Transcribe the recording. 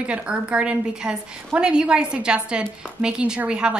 Good herb garden because one of you guys suggested making sure we have